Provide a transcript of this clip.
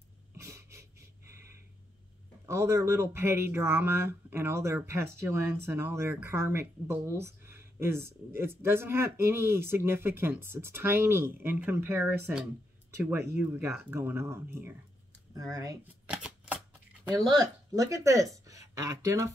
All their little petty drama and all their pestilence and all their karmic bulls it doesn't have any significance. It's tiny in comparison to what you've got going on here. All right. And look at this. Acting a